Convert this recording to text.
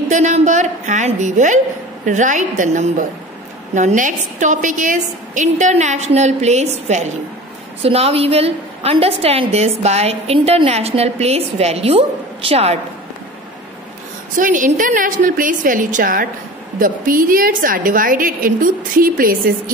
The number and we will write the number. Now next topic is international place value. So now we will understand this by international place value chart. So in international place value chart, the periods are divided into three places.